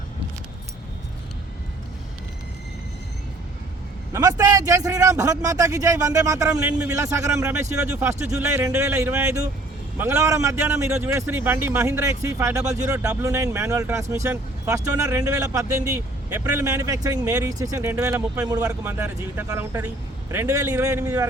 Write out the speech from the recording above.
నమస్తే, జై శ్రీరామ్, భరత్ మాతాకి జై, వందే మాతరం. నేను మీ విలాసాగరం రమేష్. ఈరోజు 1 జూలై 2025 మంగళవారం మధ్యాహ్నం. ఈరోజు వేస్తున్న ఈ బండి Mahindra XUV 500 W9 manual transmission, first owner, 2018 April manufacturing, May registration, 2033 వరకు మన దగ్గర జీవితకాలం ఉంటుంది. 2028 వరకు.